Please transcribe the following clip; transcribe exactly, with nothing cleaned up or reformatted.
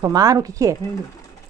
Tomaram, o que que é?